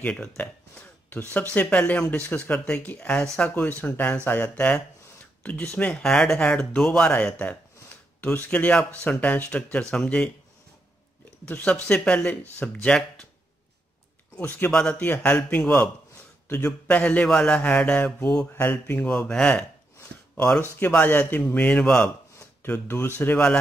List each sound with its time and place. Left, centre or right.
0.0 s speech: centre
11.4 s speech: centre
14.7 s speech: centre
16.4 s a man's voice: left
16.8 s speech: centre
19.0 s speech: centre
22.6 s speech: left
23.3 s speech: centre